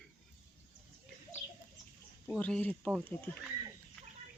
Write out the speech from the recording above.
पोरं विहिरीत पोहते ती.